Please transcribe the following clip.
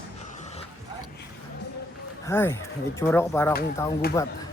Ay, itsura ko para akong taong gubat.